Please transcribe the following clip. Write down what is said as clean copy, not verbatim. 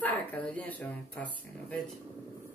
Tak, ale nie, że mam pasję, no wiecie.